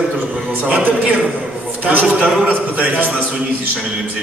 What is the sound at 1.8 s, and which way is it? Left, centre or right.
Speech, right.